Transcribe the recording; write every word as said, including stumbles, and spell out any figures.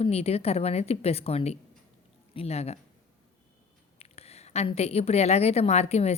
నీట్గా కర్వ్ అనేది తిప్పేసుకోండి ఇలాగా. అంతే. ఇప్పుడు ఎలాగైతే మార్కింగ్.